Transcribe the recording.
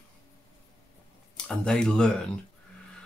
And they learn.